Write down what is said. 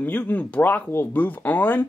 Mutant Brock will move on.